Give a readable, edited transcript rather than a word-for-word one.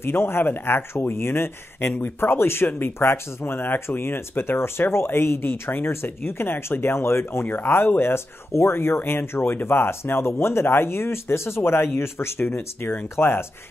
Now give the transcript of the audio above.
If you don't have an actual unit, and we probably shouldn't be practicing with actual units, but there are several AED trainers that you can actually download on your iOS or your Android device. Now, the one that I use, this is what I use for students during class.